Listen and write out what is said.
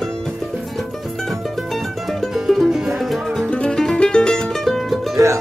Yeah.